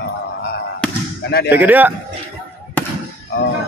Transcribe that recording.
Kana dia. Sige dia. Oh.